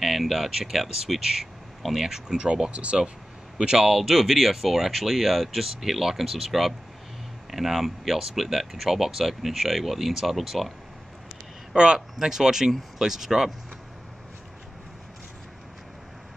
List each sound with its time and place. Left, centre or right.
0.0 s speech: centre
2.0 s a man's voice: centre
3.8 s speech: centre
11.7 s speech: centre